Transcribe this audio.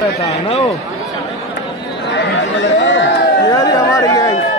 रहता है ना वो। ये रही हमारी गैंग।